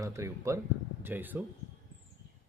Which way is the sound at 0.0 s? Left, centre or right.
Centre.